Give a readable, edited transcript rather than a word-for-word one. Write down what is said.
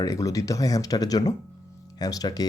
এগুলো দিতে হয় হ্যামস্টারের জন্য। হ্যামস্টারকে।